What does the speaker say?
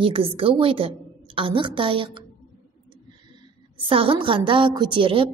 Негізгі ойды анықтайық. Сағынғанда көтеріп.